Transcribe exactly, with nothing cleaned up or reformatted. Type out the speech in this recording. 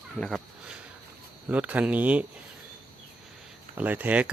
นะครับ รถคันนี้ อะไหล่แท้